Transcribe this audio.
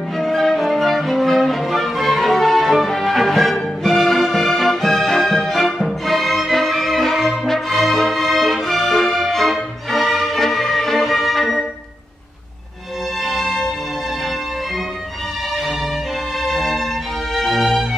(no speech)